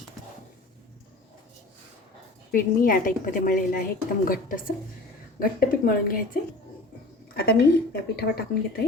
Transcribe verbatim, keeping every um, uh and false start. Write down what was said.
पीठ मी या टाईपमध्ये मळलेलं आहे, एकदम घट्ट असं घट्ट पीठ मळून घ्यायचं आहे. आता मी या पिठावर टाकून घेत आहे.